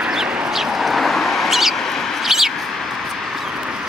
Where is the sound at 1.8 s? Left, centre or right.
Centre.